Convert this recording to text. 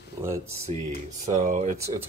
Let's see. So it's